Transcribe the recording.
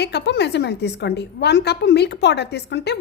Cup measurement తీసుకోండి. 1 cup milk powder తీసుకుంటే